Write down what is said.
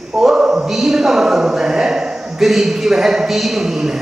और दीन का मतलब होता है गरीब, की वह दीनहीन है।